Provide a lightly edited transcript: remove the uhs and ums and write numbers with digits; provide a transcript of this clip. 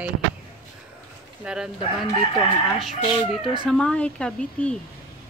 Naramdaman dito ang ashfall dito sa may Cavite.